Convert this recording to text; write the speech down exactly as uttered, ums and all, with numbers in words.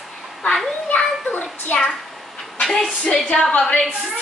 Familia în Turcia. Deci degeaba vrei să.